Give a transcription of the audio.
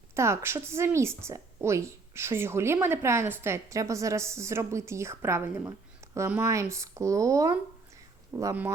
Так, що це за місце? Ой, щось големи неправильно стоять. Треба зараз зробити їх правильними. Ламаємо скло. Ламаємо.